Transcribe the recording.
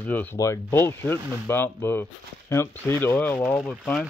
Just like bullshitting about the hemp seed oil all the time.